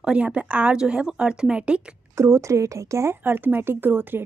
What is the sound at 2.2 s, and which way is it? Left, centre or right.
Speech, right.